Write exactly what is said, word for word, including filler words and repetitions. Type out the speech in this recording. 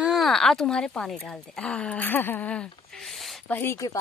हाँ आ तुम्हारे पानी डाल दे। आ, परी के पास।